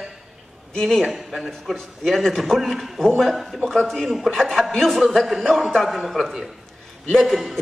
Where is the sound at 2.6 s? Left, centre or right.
Centre.